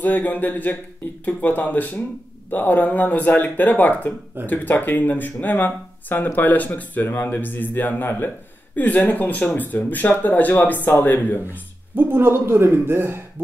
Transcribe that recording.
Uzaya gönderilecek ilk Türk vatandaşının da aranılan özelliklere baktım. Evet. TÜBİTAK yayınlamış bunu. Hemen seninle paylaşmak istiyorum hem de bizi izleyenlerle. Bir üzerine konuşalım istiyorum. Bu şartları acaba biz sağlayabiliyor muyuz? Bu bunalım döneminde,